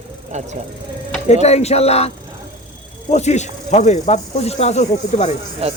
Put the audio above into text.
আচ্ছা, এটা ইনশাল্লাহ 25 হবে বা 25 প্লাসও হতে পারে।